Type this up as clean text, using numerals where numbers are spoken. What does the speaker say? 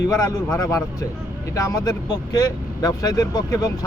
দুইবার আলুর ভাড়া বাড়াচ্ছে। এটা আমাদের পক্ষে, ব্যবসায়ীদের পক্ষে এবং